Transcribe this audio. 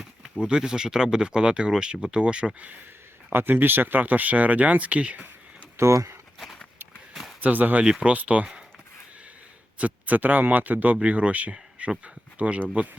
Готуйтеся, що треба буде вкладати гроші, бо того, що. А тим більше, як трактор ще радянський, то це взагалі просто. Це треба мати добрі гроші, щоб теж. Бо